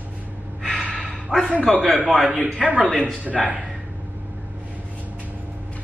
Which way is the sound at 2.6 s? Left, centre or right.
Centre.